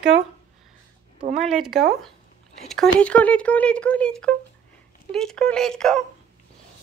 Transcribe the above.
Go. Puma, let go. Let go, let go, let go, let go, let go. Let go, let go.